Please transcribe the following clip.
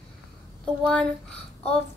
The one of